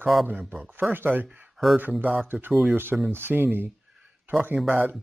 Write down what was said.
Carbonate book. First, I heard from Dr. Tullio Simoncini talking about